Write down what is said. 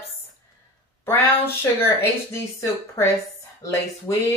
Brown Sugar HD Silk Press Lace Wig.